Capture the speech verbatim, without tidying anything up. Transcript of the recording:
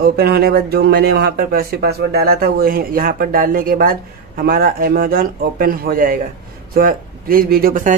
Open होने के बाद जो मैंने वहाँ पर प्राइवेसी पासवर्ड डाला था वो यहाँ पर डालने के बाद हमारा अमेज़न ओपन हो जाएगा। So please video पसंद।